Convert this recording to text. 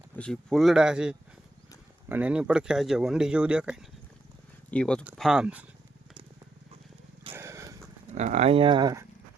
પછી ફૂલડા છે અને એની પડખે આ જે વંડી જેવું દેખાય ને એ પાછું ફાર્મ છે. અહીંયા.